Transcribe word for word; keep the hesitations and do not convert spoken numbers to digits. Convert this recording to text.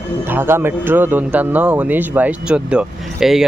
Dhaka metro দন্তান্ন উনিশ বাইশ চোদ্দো এই।